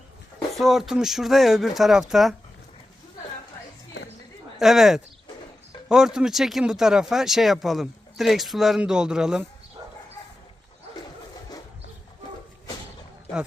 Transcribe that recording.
Su hortumu şurada ya, öbür tarafta. Evet. Hortumu çekin bu tarafa, şey yapalım. Direkt sularını dolduralım.